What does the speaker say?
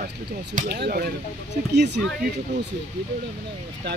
ଆସିଲେ ତ ଅସୁବିଧା। ସେ କିଏ? ସିଏ କିଏ ତ କହୁଛି?